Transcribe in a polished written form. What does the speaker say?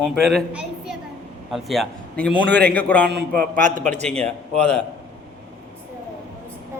உன் பேர்? அல்ஃபியா. நீங்கள் 3 பேர் எங்கே குரான் பார்த்து படிச்சீங்க? போத.